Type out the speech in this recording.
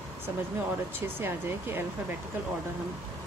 समझ में और अच्छे से आ जाए कि अल्फ़ाबेटिकल ऑर्डर हम।